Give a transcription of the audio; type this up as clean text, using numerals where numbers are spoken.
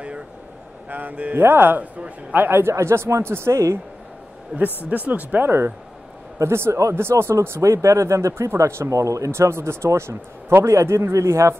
And Yeah, I just wanted to say this looks better, but this also looks way better than the pre-production model in terms of distortion. Probably I didn't really have